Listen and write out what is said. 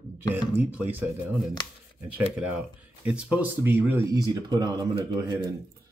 Gently place that down and check it out. It's supposed to be really easy to put on. I'm going to go ahead and